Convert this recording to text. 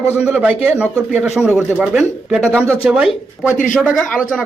পছন্দ হলে বাইকে নক্কর পেয়ারটা সংগ্রহ করতে পারবেন। পেয়ারটার দাম যাচ্ছে ভাই 3500 টাকা, আলোচনা।